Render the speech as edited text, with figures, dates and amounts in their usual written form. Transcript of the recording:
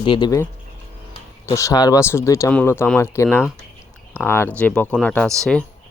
দিয়ে দিবে। তো ষাঁড় বাছুর দুইটা মূলত আমার কেনা, আর যে বকনাটা আছে।